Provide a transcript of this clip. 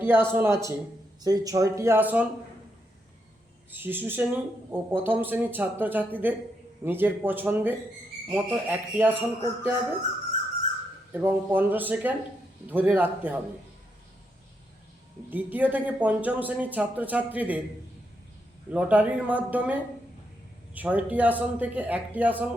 আসন আছে, সেই ছয়টি আসন শিশু শ্রেণী ও প্রথম শ্রেণীর ছাত্রছাত্রীদের নিজের পছন্দের মতো একটি আসন করতে হবে এবং 15 সেকেন্ড ধরে রাখতে হবে। দ্বিতীয় থেকে পঞ্চম শ্রেণীর ছাত্রছাত্রীদের লটারির মাধ্যমে ছয়টি আসন থেকে একটি আসন।